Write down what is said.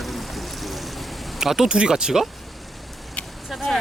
아, 또 둘이 같이 가? 지하철.